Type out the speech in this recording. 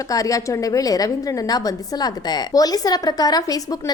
ಕಾರ್ಯಾಚರಣೆ ವೇಳೆ ರವೀಂದ್ರನನ್ನ ಬಂಧಿಸಲಾಗಿದೆ. ಪೊಲೀಸರ ಪ್ರಕಾರ ಫೇಸ್ಬುಕ್ನಲ್ಲಿ.